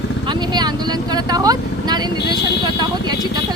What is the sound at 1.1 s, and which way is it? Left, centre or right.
Speech, centre.